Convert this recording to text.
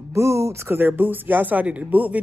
Boots, because they're boots. Y'all saw I did the boot video.